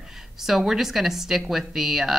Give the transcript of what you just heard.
So we're just going to stick with the